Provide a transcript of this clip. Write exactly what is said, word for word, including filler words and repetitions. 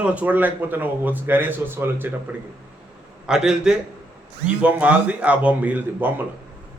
చూడలేకపోతున్నాం. ఒక గణేష్ ఉత్సవాలు వచ్చేటప్పటికి అటు వెళ్తే ఈ బొమ్మ వాళ్ళది, ఆ బొమ్మ వీళ్ళది, బొమ్మలు.